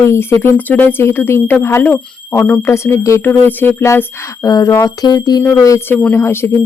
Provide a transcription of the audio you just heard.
ওই 7 জুলাই যেহেতু দিনটা ভালো, অন্নপ্রাশনের ডেটও রয়েছে, প্লাস রথের দিনও রয়েছে মনে হয় সেদিন।